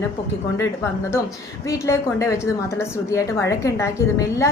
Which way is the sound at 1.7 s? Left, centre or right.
Centre.